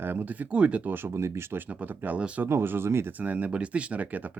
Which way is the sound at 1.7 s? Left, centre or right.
Right.